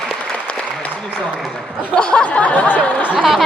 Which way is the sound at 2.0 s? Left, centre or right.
Left.